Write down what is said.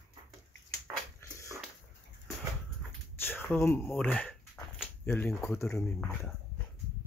처음 올해 열린 고드름입니다.